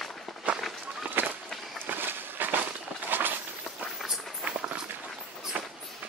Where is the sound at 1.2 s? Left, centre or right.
Right.